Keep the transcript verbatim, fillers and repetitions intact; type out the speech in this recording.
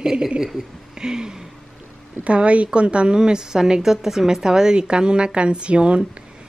Estaba ahí contándome sus anécdotas y me estaba dedicando una canción.